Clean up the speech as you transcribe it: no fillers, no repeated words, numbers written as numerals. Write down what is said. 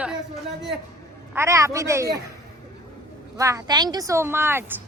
અરે, આપી દઈએ. વાહ, thank you so much.